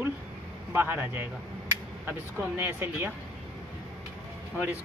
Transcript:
बाहर आ जाएगा। अब इसको हमने ऐसे लिया और इसको।